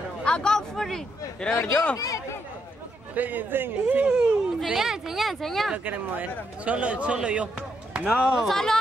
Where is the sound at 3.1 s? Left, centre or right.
Right.